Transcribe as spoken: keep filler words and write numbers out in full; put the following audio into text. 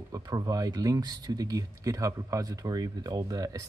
Provide links to the GitHub repository with all the